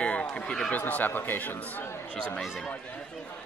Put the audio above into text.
Computer business applications. She's amazing.